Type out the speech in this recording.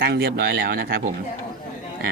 ตั้งเรียบร้อยแล้วนะครับผม